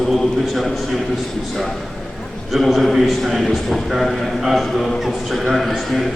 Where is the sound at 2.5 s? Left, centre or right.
Centre.